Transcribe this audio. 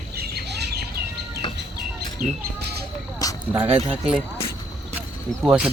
ঢাকায় থাকলে এই কুয়াশা।